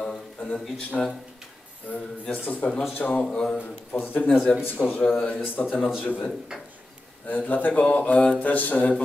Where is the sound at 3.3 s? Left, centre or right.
Centre.